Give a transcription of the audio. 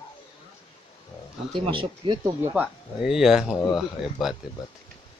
Nanti masuk YouTube ya, Pak. Iya, wah, hebat hebat.